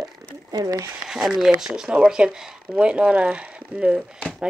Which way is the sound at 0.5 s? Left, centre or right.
Right.